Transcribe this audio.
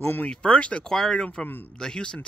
When we first acquired him from the Houston